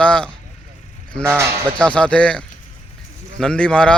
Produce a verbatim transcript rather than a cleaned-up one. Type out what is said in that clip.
એમના બચ્ચા સાથે નંદી મહારાજ.